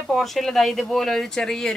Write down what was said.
പോർഷനിൽ ഇതുപോലെ ഒരു ചെറിയൊരു